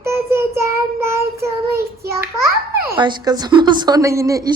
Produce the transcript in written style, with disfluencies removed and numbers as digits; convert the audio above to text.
Diyeceğim ben sana iş yapar mı? Başka zaman sonra yine iş.